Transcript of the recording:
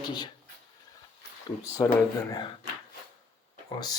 Тут всередині. Ось.